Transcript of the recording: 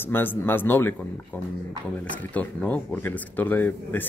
Más noble con el escritor, ¿no? Porque el escritor